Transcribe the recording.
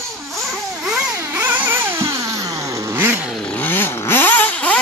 (no speech)